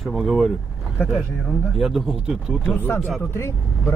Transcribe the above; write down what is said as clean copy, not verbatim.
Чем я говорю? Такая же ерунда. Я думал, ты тут. Ну, станция тут три.